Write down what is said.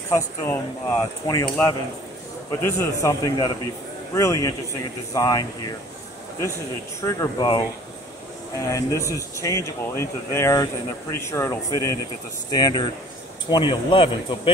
Custom 2011s, but this is something that'll be really interesting to design here. This is a Triggerbow, and this is changeable into theirs, and they're pretty sure it'll fit in if it's a standard 2011. So